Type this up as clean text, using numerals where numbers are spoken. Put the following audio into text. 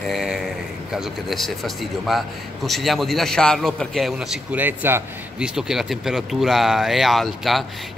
In caso che desse fastidio, ma consigliamo di lasciarlo perché è una sicurezza, visto che la temperatura è alta.